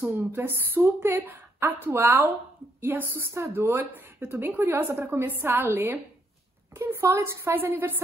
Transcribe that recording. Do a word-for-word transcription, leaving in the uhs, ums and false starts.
Assunto é super atual e assustador. Eu tô bem curiosa para começar a ler. Ken Follett, que faz aniversário.